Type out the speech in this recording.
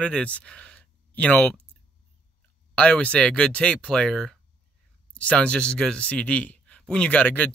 It's, you know, I always say a good tape player sounds just as good as a CD. But when you got a good